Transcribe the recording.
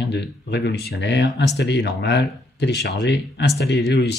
Rien de révolutionnaire. Installer normal, télécharger, installer les logiciels.